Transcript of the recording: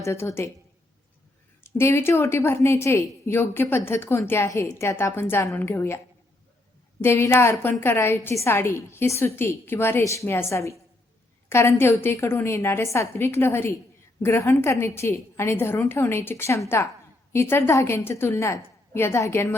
मदत होते. देवीची ओटी भरण्याचे योग्य पद्धत कोणती आहे ते आता आपण जाणून घेऊया. देवीला अर्पण करायची साडी ही सुती किंवा रेशमी असावी, कारण देवतेकडून येणाऱ्या सात्विक लहरी ग्रहण करण्याची आणि धरून ठेवण्याची क्षमता इतर धाग्यांच्या तुलनात या धाग्यांमध्ये.